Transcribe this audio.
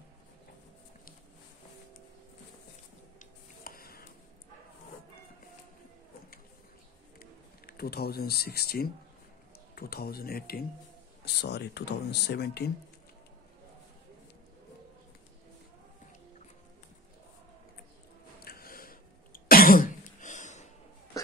2016, 2018, sorry, 2017.